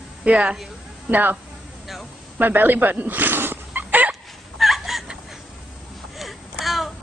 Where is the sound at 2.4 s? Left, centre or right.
Right.